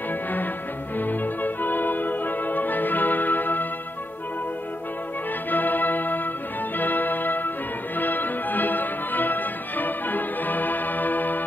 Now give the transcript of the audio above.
(no speech)